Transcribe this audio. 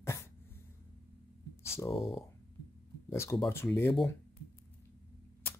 So let's go back to label.